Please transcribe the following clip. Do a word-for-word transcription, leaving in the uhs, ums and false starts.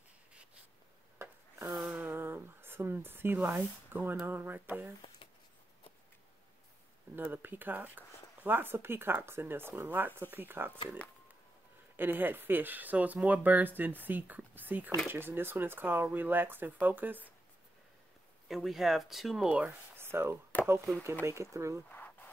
Um, some sea life going on right there. Another peacock. Lots of peacocks in this one. Lots of peacocks in it. And it had fish. So it's more birds than sea, sea creatures. And this one is called Relaxed and Focus. And we have two more. So hopefully we can make it through.